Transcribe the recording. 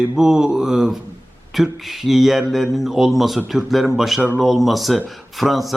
Bu Türk yerlerinin olması, Türklerin başarılı olması Fransa.